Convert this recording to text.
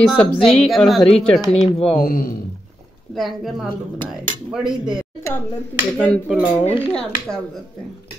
सब्जी और हरी चटनी, वाह। बैंगन आलू बनाए, बड़ी देर कर लेती। चिकन पुलाव। मेरी हेल्प कर देते हैं।